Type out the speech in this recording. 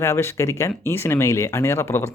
പുനരാവിഷ്കരിക്കാൻ ഈ സിനിമയിലെ അണിയറ പ്രവർത്തകർ.